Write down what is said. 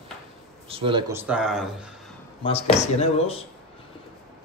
Suele costar más que 100 euros.